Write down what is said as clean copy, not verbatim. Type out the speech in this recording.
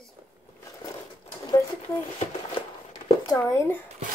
Basically done.